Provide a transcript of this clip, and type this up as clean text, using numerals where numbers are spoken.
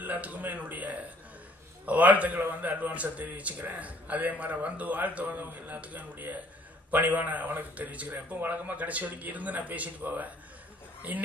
எல்லாத்துக்குமே என்னுடைய வாழ்த்துக்களை வந்து அட்வான்ஸாக தெரிவிச்சுக்கிறேன். அதே மாதிரி வந்து வாழ்த்து வந்தவங்க எல்லாத்துக்கும் என்னுடைய பணிவான வணக்கம் தெரிவிச்சுக்கிறேன். எப்போ வழக்கமாக கடைசி வரைக்கும் இருந்து நான் பேசிட்டு போவேன்.